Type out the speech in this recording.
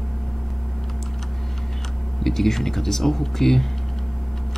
Die Geschwindigkeit ist auch okay.